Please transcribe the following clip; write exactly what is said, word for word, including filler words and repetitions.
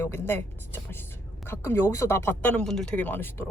여긴데 진짜 맛있어요. 가끔 여기서 나 봤다는 분들 되게 많으시더라고요.